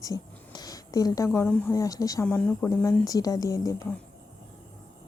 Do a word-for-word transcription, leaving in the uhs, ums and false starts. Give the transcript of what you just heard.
তেলটা গরম হয়ে আসলে সামান্য পরিমাণ জিরা দিয়ে দেব।